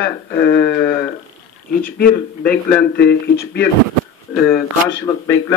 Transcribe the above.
Hiçbir beklenti, hiçbir karşılık beklemiyorum.